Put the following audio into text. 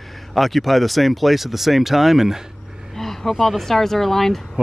Occupy the same place at the same time, and hope all the stars are aligned.